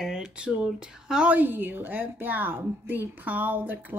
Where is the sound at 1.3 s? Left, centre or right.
Right.